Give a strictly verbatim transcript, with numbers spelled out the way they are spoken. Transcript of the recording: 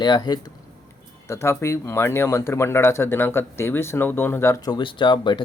आहेत. तथापि माननीय मंत्रिमंडळाच्या दिनांक तेवीस नऊ दोन हजार चोवीसच्या बैठकीत.